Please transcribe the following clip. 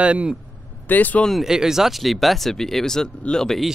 This one, it was actually better. It was a little bit easier.